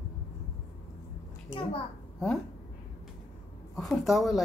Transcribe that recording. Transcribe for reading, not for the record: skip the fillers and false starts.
Okay. Towel. Huh? Oh, towel.